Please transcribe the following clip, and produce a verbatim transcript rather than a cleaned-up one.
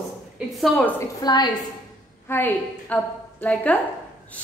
It soars, it flies high up like a.